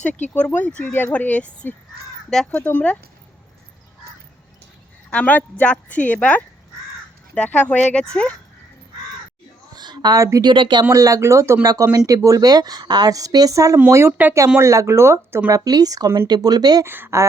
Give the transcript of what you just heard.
সে কি করবো, এই চিড়িয়াঘরে এসছি। দেখো তোমরা, আমরা যাচ্ছি এবার, দেখা হয়ে গেছে। আর ভিডিওটা কেমন লাগলো তোমরা কমেন্টে বলবে, আর স্পেশাল ময়ূরটা কেমন লাগলো তোমরা প্লিজ কমেন্টে বলবে। আর।